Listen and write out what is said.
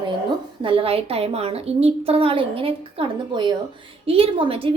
പറയുന്നു, നല്ല റൈറ്റ് ടൈമാണ്. ഇനി ഇത്ര നാൾ എങ്ങനെയൊക്കെ കടന്നു പോയോ, ഈ ഒരു മൊമെൻറ്റ്.